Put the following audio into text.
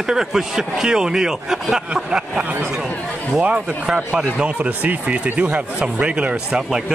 For Shaquille O'Neal. While the Crab Pot is known for the sea feast, they do have some regular stuff like this.